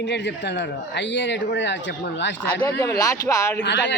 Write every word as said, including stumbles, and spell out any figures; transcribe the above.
Rate చెప్తున్నారు, అయ్యే rate కూడా చెప్పమను లాస్ట్. అదే లాస్ట్ అడుగుతాను.